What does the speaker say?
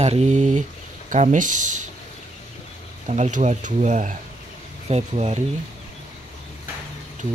Hari Kamis tanggal 22 Februari.